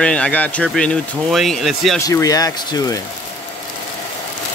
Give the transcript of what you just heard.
I got Chirpy a new toy. Let's see how she reacts to it.